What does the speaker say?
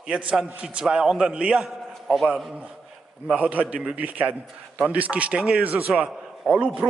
Jetzt sind die zwei anderen leer, aber man hat halt die Möglichkeiten. Dann das Gestänge ist so ein Aluprofiler.